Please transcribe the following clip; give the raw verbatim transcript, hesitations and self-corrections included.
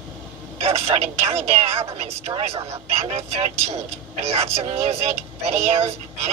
Look for the Gummy Bear album in stores on November thirteenth, with lots of music, videos, and